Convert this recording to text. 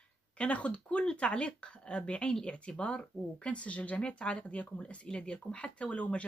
كناخذ كل تعليق بعين الاعتبار وكنسجل جميع التعاليق ديالكم والأسئلة ديالكم حتى ولو ما.